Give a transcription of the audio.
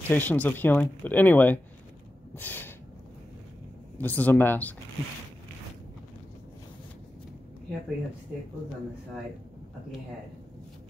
Expectations of healing. But anyway, this is a mask. Careful, you have staples on the side of your head.